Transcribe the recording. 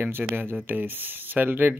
Vacancy 2023। Salary.